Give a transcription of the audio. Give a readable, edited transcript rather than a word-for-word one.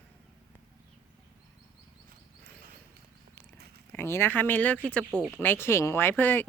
อย่างนี้นะคะเมย์เลือกที่จะปลูกในเข่งไว้เพื่อ